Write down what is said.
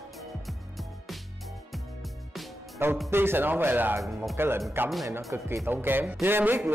Đầu tiên sẽ nói về là một cái lệnh cấm này nó cực kỳ tốn kém. Như em biết.